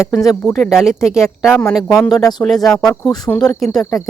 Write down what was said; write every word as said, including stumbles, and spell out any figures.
দেখবেন যে বুটের ডালির থেকে একটা মানে গন্ধটা চলে যাওয়ার পর খুব সুন্দর কিন্তু একটা।